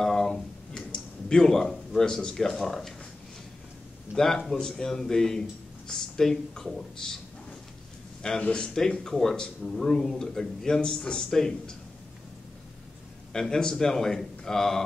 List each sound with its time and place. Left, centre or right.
0.0 s music: centre
2.0 s speech: centre
4.1 s speech: centre
8.4 s speech: left
9.0 s speech: centre
13.3 s speech: centre